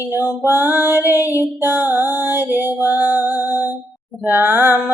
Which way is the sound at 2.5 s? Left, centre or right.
Right.